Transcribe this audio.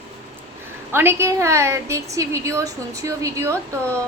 অনেকে দেখছি video, শুনছিও video, তো।